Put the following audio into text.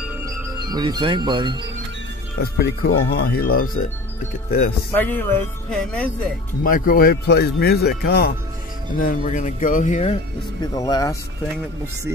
What do you think, buddy? That's pretty cool, huh? He loves it. Look at this. Microwave play music. Microwave plays music, huh? And then we're going to go here. This will be the last thing that we'll see.